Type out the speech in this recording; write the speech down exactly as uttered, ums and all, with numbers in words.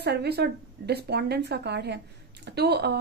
Service और despondence का card है। तो।